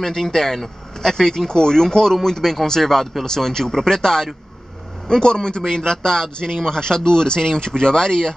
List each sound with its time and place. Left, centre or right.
0.0 s speech: centre